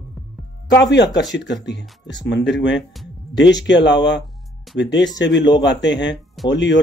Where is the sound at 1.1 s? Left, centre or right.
Left.